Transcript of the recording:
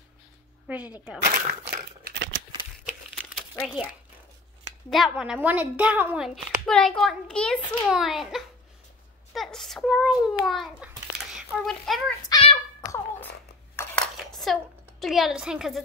Where did it go? Right here. That one. I wanted that one, but I got this one. That swirl one. Or whatever it's called. So, 3 out of 10 because it's